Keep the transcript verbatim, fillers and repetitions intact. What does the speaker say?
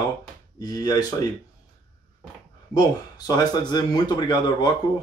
E é isso aí. Bom, só resta dizer muito obrigado ao Rocco.